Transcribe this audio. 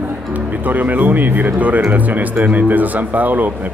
Vittorio Meloni, direttore relazioni esterne Intesa San Paolo.